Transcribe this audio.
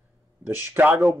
The Chicago